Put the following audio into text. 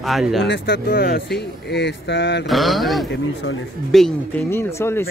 Una estatua así está alrededor de 20.000 soles. 20.000 soles.